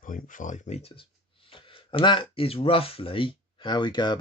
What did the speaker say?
0.5 meters. And that is roughly how we go.